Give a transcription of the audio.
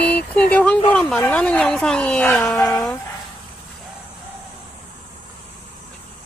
큰개 황보랑 만나는 영상이에요.